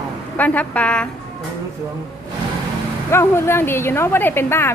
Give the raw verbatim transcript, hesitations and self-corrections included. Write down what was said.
บ้านทับปลา ตำบลสวง เว่าพูดเรื่องดีอยู่เนาะว่าได้เป็นบ้า